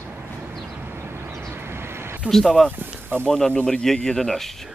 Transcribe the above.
Tu stała ambona numer 11.